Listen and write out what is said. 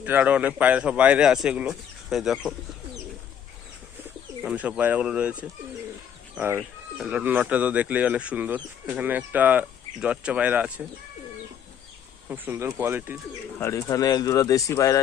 আরো অনেক পায়রা সব বাইরে আছে এগুলো, এই দেখো এখানে সব পায়রাগুলো রয়েছে। আর নটটা তো দেখলেই অনেক সুন্দর। এখানে একটা জচ্চা পায়রা আছে, খুব সুন্দর কোয়ালিটির। আর এখানে এক জোড়া দেশি পায়রা।